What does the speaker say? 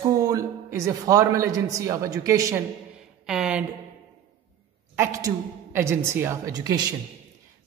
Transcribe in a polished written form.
School is a formal agency of education and active agency of education.